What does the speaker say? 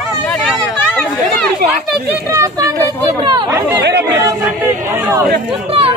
கண்டிக்கின்றோம், கண்டிக்கின்றோம்.